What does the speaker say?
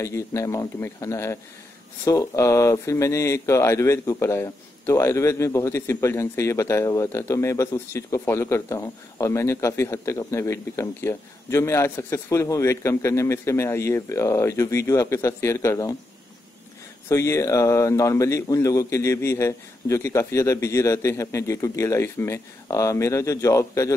ये इतना अमाउंट में खाना है। सो फिर मैंने एक आयुर्वेद के ऊपर आया, तो आयुर्वेद में बहुत ही सिंपल ढंग से ये बताया हुआ था, तो मैं बस उस चीज़ को फॉलो करता हूँ और मैंने काफ़ी हद तक अपना वेट भी कम किया। जो मैं आज सक्सेसफुल हूँ वेट कम करने में, इसलिए मैं ये जो वीडियो आपके साथ शेयर कर रहा हूँ। सो ये नॉर्मली उन लोगों के लिए भी है जो कि काफ़ी ज़्यादा बिजी रहते हैं अपने day to day life में। मेरा जो जॉब का जो